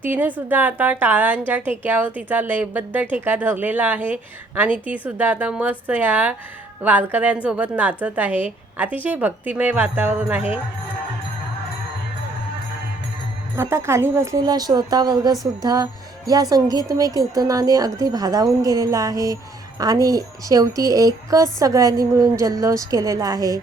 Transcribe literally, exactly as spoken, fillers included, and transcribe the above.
तिने सुद्धा आता टाळांच्या ठेक्यावर तिचा लयबद्ध ठेका धरलेला आहे आणि ती सुद्धा आता मस्त ह्या वारकऱ्यांसोबत नाचत आहे. अतिशय भक्तिमय वातावरण आहे. आता खाली बसलेला श्रोता वर्ग सुद्धा या संगीतमय कीर्तनाने अगदी भारावून गेलेला आहे आणि शेवटी एकच सगळ्यांनी मिळून जल्लोष केलेला आहे.